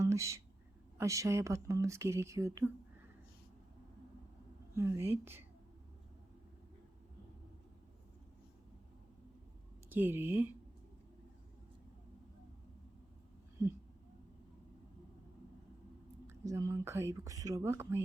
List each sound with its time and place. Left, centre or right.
0.0 s a sound: centre
0.9 s speech: centre
4.7 s speech: centre
9.9 s speech: centre
16.2 s speech: centre